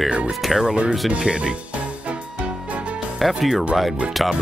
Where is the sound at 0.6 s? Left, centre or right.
Right.